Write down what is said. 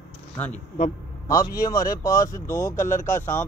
हाँ जी, अब ये हमारे पास दो कलर का सांप।